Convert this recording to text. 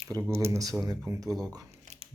Прибули в населений пункт Вилок.